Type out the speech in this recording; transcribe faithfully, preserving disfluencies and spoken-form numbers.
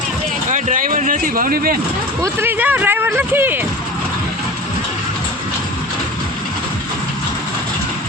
આ ડ્રાઈવર નથી ભાવની બેન. ઉતરી જાઓ, ડ્રાઈવર નથી.